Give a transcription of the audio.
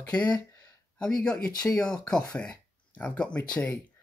Okay, have you got your tea or coffee? I've got my tea.